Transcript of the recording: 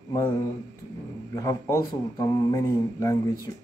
We have also some many language.